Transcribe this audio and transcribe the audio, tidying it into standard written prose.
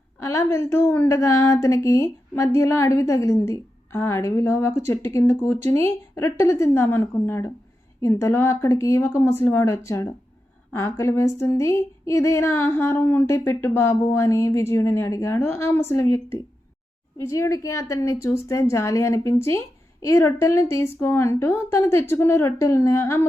అలా వెళ్తూ ఉండగా అతనికి మధ్యలో అడవి తగిలింది. ఆ అడవిలో ఒక చెట్టు కింద కూర్చుని రొట్టెలు తిందామనుకున్నాడు. ఇంతలో అక్కడికి ఒక ముసలివాడు వచ్చాడు. ఆకలి వేస్తుంది, ఏదైనా ఆహారం ఉంటే పెట్టు బాబు అని విజయుడిని అడిగాడు ఆ ముసలి వ్యక్తి. విజయుడికి అతన్ని చూస్తే జాలి అనిపించి ఈ రొట్టెల్ని తీసుకో అంటూ తను తెచ్చుకున్న రొట్టెల్ని ఆ